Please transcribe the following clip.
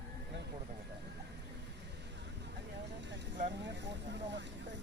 আমি করে দেবো। ক্লাইম্বিংয়ের কোর্সগুলো আমার।